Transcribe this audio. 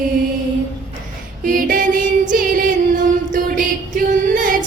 ഇടനെഞ്ചിലെന്നും തുടിക്കുന്ന.